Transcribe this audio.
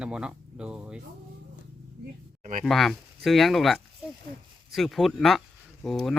นะบ่เนาะโดย บ่หามซื้อหยังลูกล่ะ ซื้อพุทธเนาะโอ้.